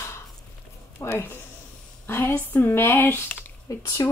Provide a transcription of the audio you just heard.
Wait. I smashed.